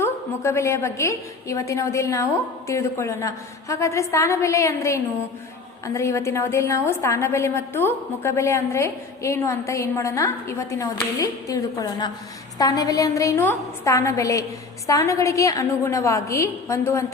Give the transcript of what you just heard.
ಮುಖಬೆಲೆಯ ಬಗ್ಗೆ ಇವತ್ತಿನ ಅವಧಿಯಲ್ಲಿ ನಾವು ತಿಳಿದುಕೊಳ್ಳೋಣ. ಹಾಗಾದ್ರೆ ಸ್ಥಾನ ಬೆಲೆ ಅಂದ್ರೆ ಏನು? ಅಂದ್ರೆ ಇವತ್ತಿನ ಅವಧಿಯಲ್ಲಿ ನಾವು ಸ್ಥಾನ ಬೆಲೆ ಮತ್ತು ಮುಖಬೆಲೆ ಅಂದ್ರೆ ಏನು ಅಂತ ಏನ್ ಮಾಡೋಣ, ಇವತ್ತಿನ ಅವಧಿಯಲ್ಲಿ ತಿಳಿದುಕೊಳ್ಳೋಣ. ಸ್ಥಾನ ಬೆಲೆ ಅಂದ್ರೆ ಏನು? ಸ್ಥಾನ ಬೆಲೆ ಸ್ಥಾನಗಳಿಗೆ ಅನುಗುಣವಾಗಿ ಹೊಂದುವಂತ.